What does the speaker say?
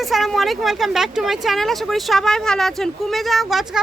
আসসালামু আলাইকুম, welcome back to my channel. আশা করি সবাই ভালো আছেন। কমে যাওয়া গজ।